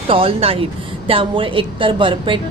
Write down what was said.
Stall नाहीत, त्यामुळे एकतर भरपेट.